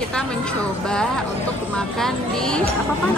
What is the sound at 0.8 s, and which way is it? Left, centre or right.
A woman's voice, centre.